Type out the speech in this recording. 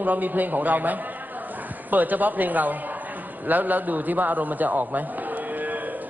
เรามีเพลงของเราไหม เปิดเฉพาะเพลงเรา แล้วดูที่ว่าอารมณ์มันจะออกไหม